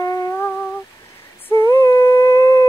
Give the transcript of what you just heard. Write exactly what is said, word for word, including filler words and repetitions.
Si.